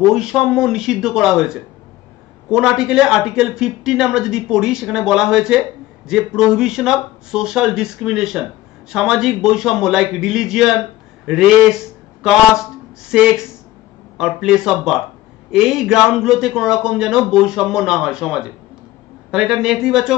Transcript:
বৈষম্য নিষিদ্ধ করা হয়েছে। কোন আর্টিকেলে? আর্টিকেল 15 আমরা যদি পড়ি, সেখানে বলা হয়েছে যে prohibition of social discrimination, সামাজিক বৈষম্য, like religion, race, caste, sex R place of birth, এই গ্রাউন্ডগুলোতে কোনো রকম যেন বৈষম্য না হয় সমাজে। তাহলে এটা নেতিবাচক।